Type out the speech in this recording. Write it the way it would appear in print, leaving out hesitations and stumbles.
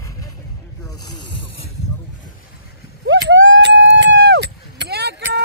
Woohoo! Yeah, girl!